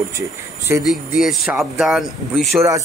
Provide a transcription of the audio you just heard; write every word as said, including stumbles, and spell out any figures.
করছে, সেদিক দিয়ে সাবধান বৃষরাশি।